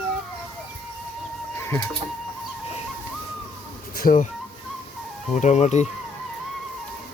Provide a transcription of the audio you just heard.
তো মোটামুটি।